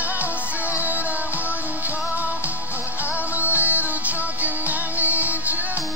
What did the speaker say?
I said I wouldn't call, but I'm a little drunk and I need you.